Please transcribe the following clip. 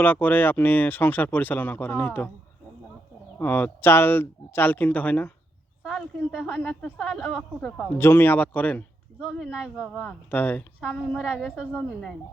করে আপনি সংসার পরিচালনা করেন, এই তো? হয়, এগুলো করে। ও, চাল চাল কিনতে হয় না? চাল কিনতে হয় না তো, চাল আবার কুটে পাবো? জমি আবাদ করেন? জমি নাই বাবা। তাই? স্বামী মরা গেছে, জমি নাই।